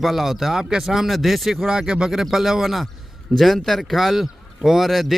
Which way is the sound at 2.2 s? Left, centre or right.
Centre.